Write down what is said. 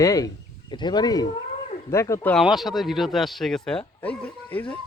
এই এটাই বাড়ি, দেখো তো আমার সাথে ভিডিওতে আসছে গেছে। এই যে এই যে।